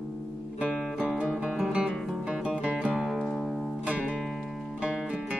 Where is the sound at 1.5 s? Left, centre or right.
Centre.